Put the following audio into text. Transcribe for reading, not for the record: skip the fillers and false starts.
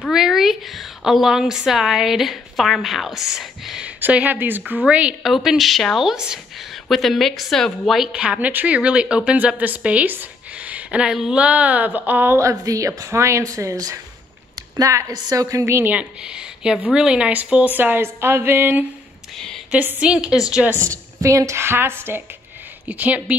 Contemporary alongside farmhouse. So you have these great open shelves with a mix of white cabinetry. It really opens up the space. And I love all of the appliances. That is so convenient. You have really nice full-size oven. This sink is just fantastic. You can't beat